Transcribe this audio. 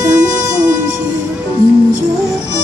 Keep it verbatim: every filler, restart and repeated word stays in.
Found my home here in your.